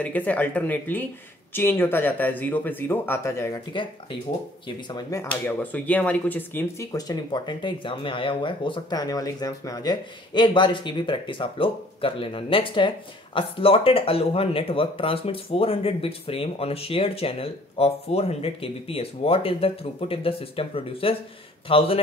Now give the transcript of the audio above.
तरीके से alternately change होता जाता है, 0 पे 0 आता जाएगा, ठीक है। I hope ये भी समझ में आ गया होगा। सो ये हमारी कुछ स्कीम्स थी, क्वेश्चन इंपॉर्टेंट है, एग्जाम में आया हुआ है, हो सकता है आने वाले एग्जाम्स में आ जाए, एक बार इसकी भी प्रैक्टिस आप लोग कर लेना। नेक्स्ट है, a slotted Aloha network transmits 400 bits frame on a shared channel of 400 kbps. What is the throughput if the system produces 1000